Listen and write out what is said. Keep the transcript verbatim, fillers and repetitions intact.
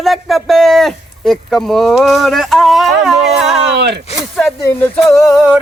સડક પે એક મોર આયા. મોર. इस दिन.